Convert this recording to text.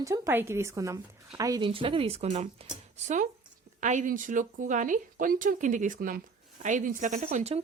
కొంచెం పైకి తీసుకుందాం, 5 ఇంచులకు తీసుకుందాం. సో 5 ఇంచులకు కానీ కొంచెం కిందికి తీసుకుందాం, 5 ఇంచుల కంటే కొంచెం.